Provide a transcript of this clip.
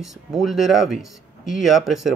vulnerabilis, ia.